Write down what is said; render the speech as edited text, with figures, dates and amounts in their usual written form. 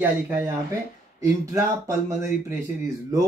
क्या लिखा है यहाँ पे? Intra pulmonary pressure is low.